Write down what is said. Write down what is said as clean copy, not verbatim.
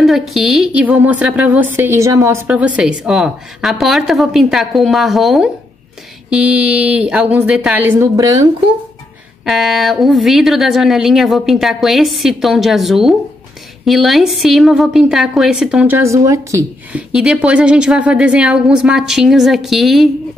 Aqui e vou mostrar pra você, e já mostro pra vocês, ó. A porta vou pintar com marrom e alguns detalhes no branco. O vidro da janelinha vou pintar com esse tom de azul. E lá em cima vou pintar com esse tom de azul aqui. E depois a gente vai desenhar alguns matinhos aqui.